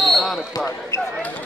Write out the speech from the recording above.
9 o'clock.